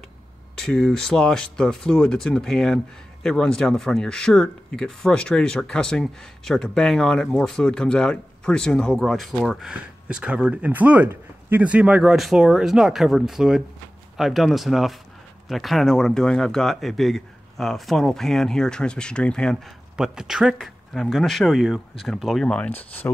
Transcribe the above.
To slosh the fluid that's in the pan. It runs down the front of your shirt. You get frustrated, you start cussing, you start to bang on it, more fluid comes out. Pretty soon the whole garage floor is covered in fluid. You can see my garage floor is not covered in fluid. I've done this enough that I kind of know what I'm doing. I've got a big funnel pan here, transmission drain pan, but the trick that I'm going to show you is going to blow your minds. So